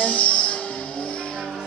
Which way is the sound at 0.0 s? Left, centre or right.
Left.